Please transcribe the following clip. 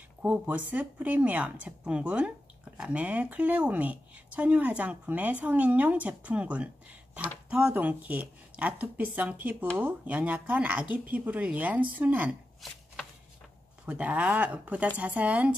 고보습 프리미엄 제품군, 그 다음에 클레오미 천유 화장품의 성인용 제품군, 닥터동키 아토피성 피부, 연약한 아기 피부를 위한 순한, 보다 자세한.